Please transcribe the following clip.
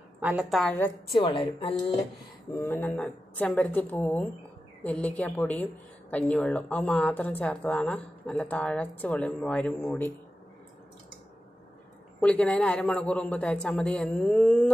നല്ല തഴച്ച് വളരും. നല്ല പിന്നെ ചെമ്പരത്തി പൂവും നെല്ലിക്കാപ്പൊടിയും കഞ്ഞിവെള്ളവും അത് മാത്രം ചേർത്തതാണ്. നല്ല തഴച്ച് വരും മുടി. കുളിക്കണതിന് അരമണിക്കൂർ മുമ്പ് തേച്ചാൽ മതി. എന്നും.